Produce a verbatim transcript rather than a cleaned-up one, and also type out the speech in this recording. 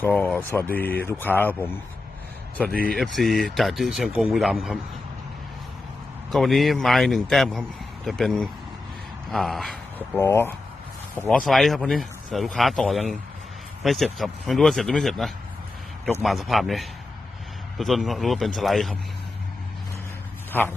ก็สวัสดีลูกค้าครับผม สวัสดี FC จากจื้อเชียงกงบุรีรัมย์ครับ ก็วันนี้มาอีกหนึ่งแต้มครับ จะเป็น อ่าหกล้อหกล้อสไลด์ครับวันนี้แต่ลูกค้าต่อยังไม่เสร็จครับ ไม่รู้ว่าเสร็จหรือไม่เสร็จนะ ยกมาสภาพนี้ ต้นรู้ว่าเป็นสไลด์ครับ ถาด